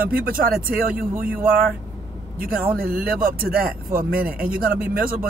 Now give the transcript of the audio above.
When people try to tell you who you are, you can only live up to that for a minute, and you're going to be miserable.